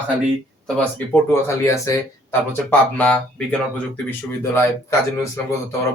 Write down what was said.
নোয়াখালী, তারপর আছে কি পটুয়াখালী আছে, তারপর হচ্ছে পাবনা বিজ্ঞান ও প্রযুক্তি বিশ্ববিদ্যালয়, কাজী নজরুল ইসলাম। তোমরা।